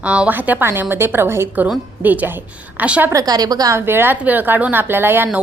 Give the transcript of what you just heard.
वाहत्या पाण्यामध्ये प्रवाहित करून द्यायची आहे. अशा प्रकारे बघा, वेळात वेळ काढून आपल्याला या 9